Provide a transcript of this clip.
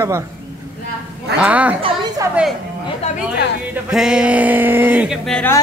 Va. Ah. Esta bicha, ve. Esta bicha. Hey.